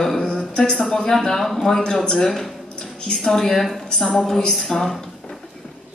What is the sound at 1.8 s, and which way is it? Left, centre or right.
A woman's voice, centre.